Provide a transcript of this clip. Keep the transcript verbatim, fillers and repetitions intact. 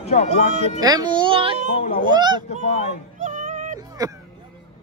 Chop one fifty. M one. Bowler one fifty-five.